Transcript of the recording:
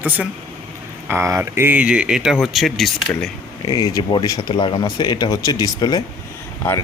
আর এই যে এটা হচ্ছে ডিসপ্লে, এই যে বডির সাথে লাগানো আছে, এটা হচ্ছে ডিসপ্লে। আর